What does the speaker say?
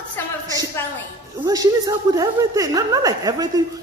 Some of her spelling. Well, she needs help with everything. Not like everything.